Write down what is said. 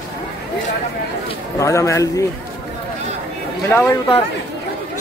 राजा महल जी। मिला भाई उतार।